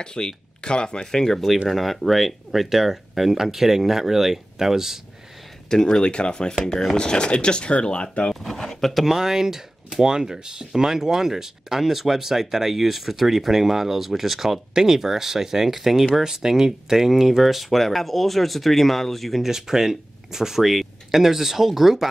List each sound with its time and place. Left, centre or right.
0.0 s speech: left
1.1 s speech: centre
1.7 s speech: centre
5.7 s speech: left
8.3 s a sound: centre
9.0 s speech: centre
14.7 s speech: right; by 19.4 s centre
19.4 s speech: centre